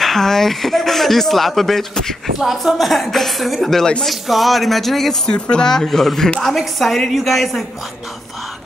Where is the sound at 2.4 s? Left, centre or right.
Centre.